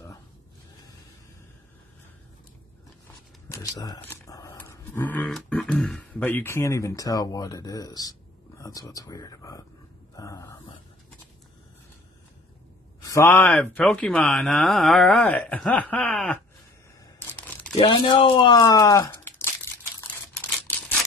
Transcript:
There's that. But you can't even tell what it is. That's what's weird about it. 5 Pokemon, huh? All right. Yeah, I know.